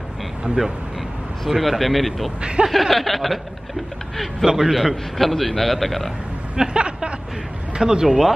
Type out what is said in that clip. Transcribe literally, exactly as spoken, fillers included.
안 돼요. うん、それがデメリット。あれ？その時は彼女いなかったから。彼女は。